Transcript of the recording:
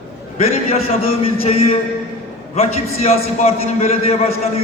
Benim yaşadığım ilçeyi rakip siyasi partinin belediye başkanı.